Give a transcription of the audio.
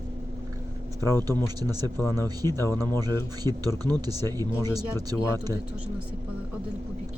Справа в тому, що ти насипала на вхід, а вона може вхід торкнутися і може Ні, спрацювати. Я туди теж насипала один кубик.